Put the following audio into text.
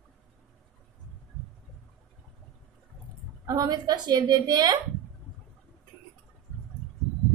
अब हम इसका शेप देते हैं।